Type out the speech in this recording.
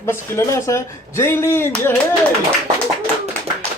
Mas kilala sa Jaylin! Yay!